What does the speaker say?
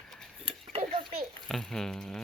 กะปิ อือหือ